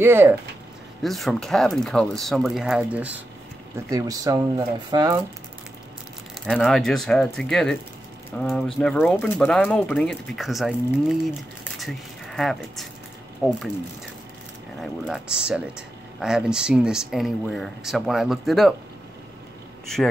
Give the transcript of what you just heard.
Yeah, this is from Cavity Colors. Somebody had this that they were selling that I found, and I just had to get it. It was never opened, but I'm opening it because I need to have it opened, and I will not sell it. I haven't seen this anywhere except when I looked it up. Check.